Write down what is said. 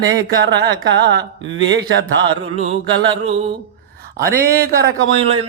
అనేక రక వేషధారులు గలరు. అనేక రకమైన.